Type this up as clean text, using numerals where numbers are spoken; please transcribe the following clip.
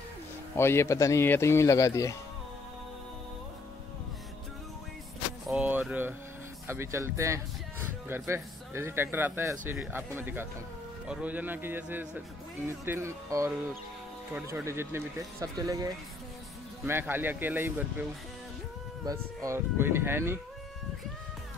और ये पता नहीं, ये तो यूँ ही लगा दिए। और अभी चलते हैं घर पे, जैसे ट्रैक्टर आता है ऐसे आपको मैं दिखाता हूँ। और रोज़ाना के जैसे नितिन और छोटे छोटे जितने भी थे सब चले गए, मैं खाली अकेला ही घर पे हूँ बस, और कोई नहीं है नहीं।